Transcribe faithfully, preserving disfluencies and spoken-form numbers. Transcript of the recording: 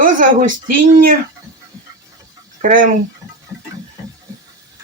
До загустіння крему.